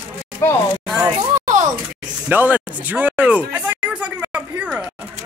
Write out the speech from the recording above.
Balls. Balls. No, that's Drew. I thought you were talking about Pira.